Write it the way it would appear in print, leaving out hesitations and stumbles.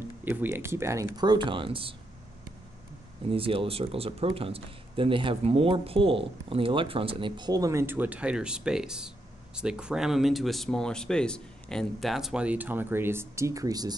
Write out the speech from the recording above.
If we keep adding protons, and these yellow circles are protons, then they have more pull on the electrons and they pull them into a tighter space. So they cram them into a smaller space, and that's why the atomic radius decreases.